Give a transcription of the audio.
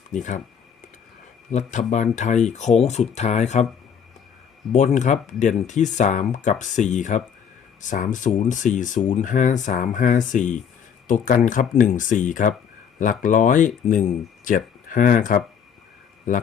นี่ครับ รัฐบาลไทยโค้งสุดท้ายครับ บนครับเด่นที่ 3 กับ 4 ครับ 30 40 53 54 ตัวกันครับ 14 ครับ หลักร้อย 1 7 5 ครับ